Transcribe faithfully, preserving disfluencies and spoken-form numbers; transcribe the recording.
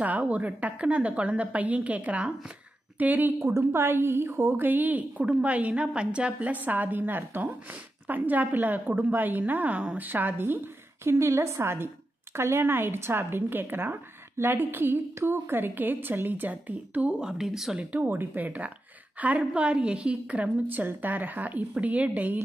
ஒரு டக்குன்னு அந்த குழந்தை பையன் கேட்குறான், தேரி குடும்பாயி ஹோகை. குடும்பாயினா பஞ்சாபில் சாதின்னு அர்த்தம். பஞ்சாபில் குடும்பாயினா ஷாதி, ஹிந்தியில் சாதி. கல்யாணம் ஆயிடுச்சா அப்படின்னு கேட்குறான். லடுக்கி தூ கருக்கே சல்லி ஜாத்தி, தூ அப்படின்னு சொல்லிட்டு ஓடி போயிடுறா. ஹர் பார் யஹி கிரம் சல்தா ரஹா, இப்படியே டெய்லி.